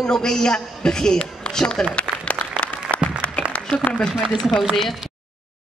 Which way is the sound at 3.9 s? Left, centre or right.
Left.